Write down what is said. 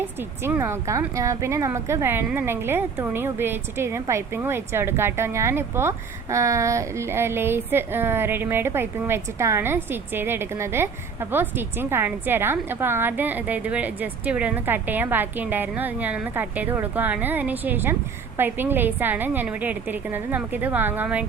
Stitching നോക്കാം. പിന്നെ നമുക്ക് വേണമെന്നുണ്ടെങ്കിൽ തുണി ഉപയോഗിച്ചിട്ട് ഇതിന് പൈപ്പിംഗ് വെച്ച് കൊടുക്കാം കേട്ടോ. ഞാനിപ്പോൾ lace readymade piping വെച്ചിട്ടാണ് സ്റ്റിച്ച് ചെയ്തെടുക്കുന്നത്. അപ്പോൾ സ്റ്റിച്ചിങ് കാണിച്ചു തരാം. അപ്പോൾ ആദ്യം ഇത് ജസ്റ്റ് ഇവിടെ ഒന്ന് കട്ട് ചെയ്യാൻ ബാക്കിയുണ്ടായിരുന്നു, അത് ഞാനൊന്ന് കട്ട് ചെയ്ത് കൊടുക്കുകയാണ്. അതിനുശേഷം പൈപ്പിംഗ് ലേസാണ് ഞാനിവിടെ എടുത്തിരിക്കുന്നത്. നമുക്കിത് വാങ്ങാൻ വേണ്ടി.